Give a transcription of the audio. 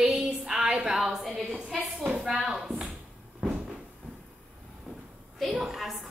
Raised eyebrows and their detestful frowns. They don't ask.